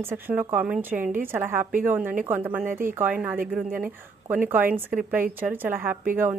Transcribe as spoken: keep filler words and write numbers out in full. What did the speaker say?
సెక్షన్లో కామెంట్ చేయండి. చాలా హ్యాపీగా ఉందండి. కొంతమంది అయితే ఈ కాయిన్ నా దగ్గర ఉంది అని కొన్ని కాయిన్స్కి రిప్లై ఇచ్చారు. చాలా హ్యాపీగా ఉంది.